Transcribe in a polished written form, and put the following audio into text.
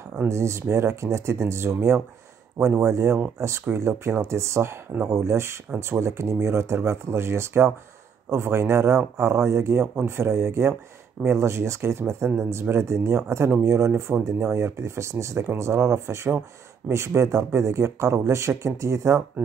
Nezmer akken ad t-id-nzumi, wa nwali est-ce que yella penalty d ṣṣeḥ neɣ ulac. Ad nettwali akken imyura n terbaɛt n la JSK ur bɣin ara ṛṛay-agi unefray-agi. Mais la JSK aytmaten nezmer ad d-nini atan umyurar-nni f wen-d-nniɣ yerfed ifassen-is dagi, ur neẓri ara ɣef wacu, mais icba-d Rebbi dagi yeqqar ulac akken tiyita.